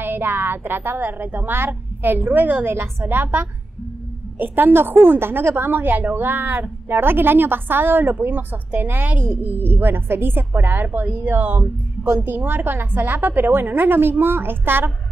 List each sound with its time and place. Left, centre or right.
0.0 s a woman's voice: right